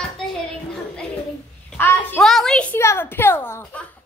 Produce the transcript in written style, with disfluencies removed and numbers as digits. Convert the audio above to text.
Not the hitting, not the hitting. Well, at least you have a pillow.